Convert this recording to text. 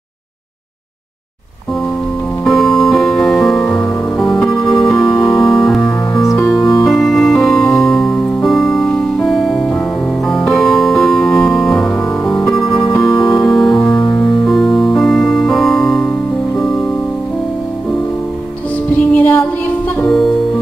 Du springer aldrig ifatt.